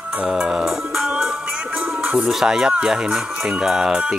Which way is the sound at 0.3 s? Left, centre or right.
Centre.